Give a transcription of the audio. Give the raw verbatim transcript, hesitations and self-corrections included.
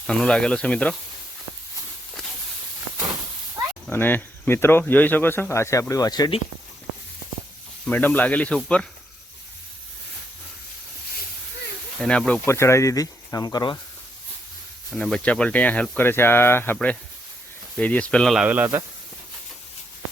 આનું લાગેલો છે મિત્રો. અને મિત્રો, જોઈ શકો છો, આ છે આપણી વાછરડી. મેડમ લાગેલી છે ઉપર. એને આપણે ઉપર ચડાવી દીધી કામ કરવા અને બચ્ચા પલટી અહીંયા હેલ્પ કરે છે. આ આપણે બે દિવસ પહેલાં લાવેલા હતા.